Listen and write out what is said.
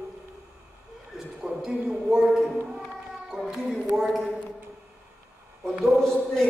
Is to continue working on those things.